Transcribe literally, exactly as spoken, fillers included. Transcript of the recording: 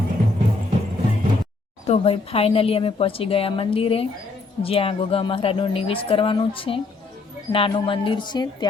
તો ભાઈ, ફાઇનલી અમે પહોંચી ગયા મંદિરે, જ્યાં ગોગા મહારાજનું નિવેશ કરવાનું છે. નાનું મંદિર છે ત્યાં.